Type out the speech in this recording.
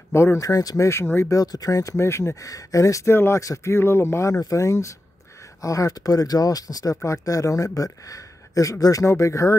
Motor and transmission, rebuilt the transmission, and it still likes a few little minor things. I'll have to put exhaust and stuff like that on it, but there's no big hurry.